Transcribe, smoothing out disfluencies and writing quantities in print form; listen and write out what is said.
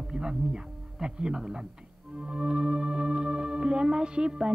Propiedad mía, de aquí en adelante. Tlemachi.